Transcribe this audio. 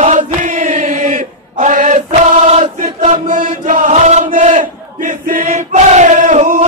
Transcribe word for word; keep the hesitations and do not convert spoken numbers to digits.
गाजी, ऐसा सितम जहां में किसी पर हुआ।